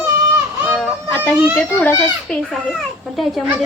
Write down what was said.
आता इथे थोडासा स्पेस आहे, पण त्याच्यामध्ये.